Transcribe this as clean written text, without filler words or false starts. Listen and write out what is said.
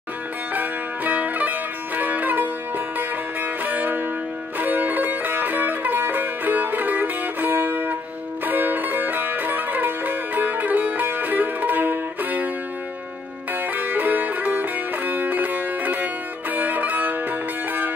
(no speech)